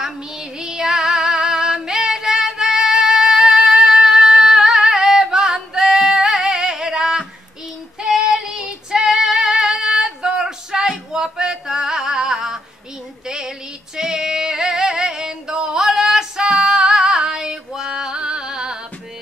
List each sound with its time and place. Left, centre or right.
0.0 s female singing: centre
5.9 s music: centre
8.0 s female singing: centre
13.3 s music: centre